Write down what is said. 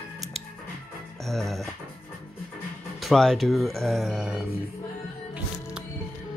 Try to.